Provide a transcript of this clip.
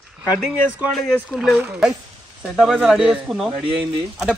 Cutting చేసుకో అంటే చేసుకుంటలేవు. Setup అయితే రెడీ చేసుకున్నాం. రెడీ అయింది. అంటే.